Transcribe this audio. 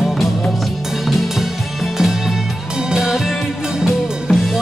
없이 나를 두고.